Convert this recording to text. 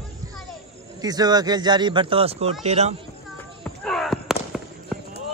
तीसरे ओवर खेल जारी, बढ़ता हुआ स्कोर 13।